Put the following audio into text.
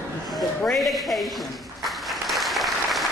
This is a great occasion.